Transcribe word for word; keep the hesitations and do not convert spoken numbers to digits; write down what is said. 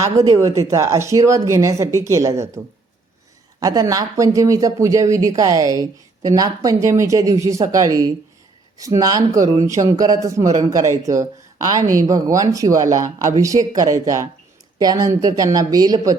नागदेवतेचा आशीर्वाद घेण्यासाठी केला जातो. आता नागपंचमीचा पूजाविधी काय आहे? तर नागपंचमीच्या दिवशी सकाळी स्नान करून शंकराचं स्मरण करायचं आणि भगवान शिवाला अभिषेक करायचा. त्यानंतर त्यांना बेलपत्र.